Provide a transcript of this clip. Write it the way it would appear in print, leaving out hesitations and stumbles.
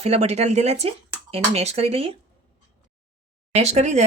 બાફેલા બટેટા લીધેલા છે, એને મેશ કરી લઈએ. મેશ કરી લીધા.